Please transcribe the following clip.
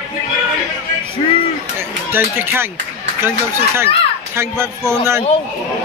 Down to King. King comes to King. King back 4-9.